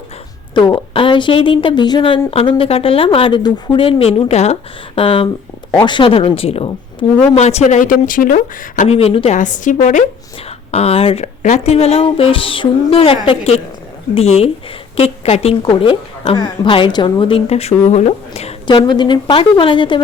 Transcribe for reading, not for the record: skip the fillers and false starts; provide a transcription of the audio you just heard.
তো সেই দিনটা ভীষণ আনন্দে কাটালাম। আর দুপুরের মেনুটা অসাধারণ ছিল, পুরো মাছের আইটেম ছিল। আমি মেনুতে আসছি পরে। আর রাত্রিবেলাও বেশ সুন্দর একটা কেক দিয়ে কেক কাটিং করে ভাইয়ের জন্মদিনটা শুরু হলো। জন্মদিনের পার্টি বলা যেতে।